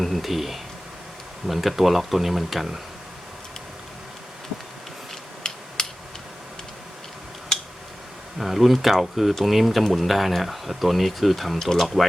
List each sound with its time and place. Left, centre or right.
0.0 s speech: centre
5.5 s a sound: centre
8.4 s speech: centre
11.6 s speech: centre